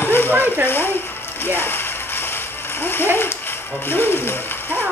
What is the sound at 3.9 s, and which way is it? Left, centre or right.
Ratchet, left.